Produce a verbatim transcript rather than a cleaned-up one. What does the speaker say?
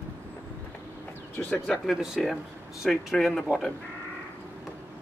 Just exactly the same, seed tray in the bottom.